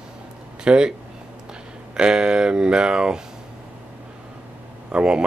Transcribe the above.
Okay, and now I want